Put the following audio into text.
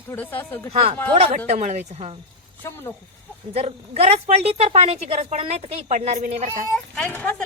थोडस असं घट्ट हा, थोडं घट्ट मळवायचं हा. शंभू नको. जर गरज पडली तर पाण्याची गरज पडणार, नाही तर काही पडणार बी नाही बरं का. कारण की.